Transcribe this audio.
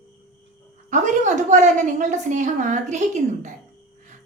അവരും അതുപോലെ തന്നെ നിങ്ങളുടെ സ്നേഹം ആഗ്രഹിക്കുന്നുണ്ട്.